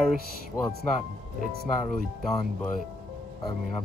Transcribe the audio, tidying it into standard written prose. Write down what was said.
Irish. Well, it's not really done, but I mean, I'm